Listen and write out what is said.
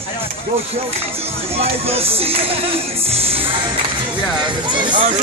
Go Chelsea. Yeah.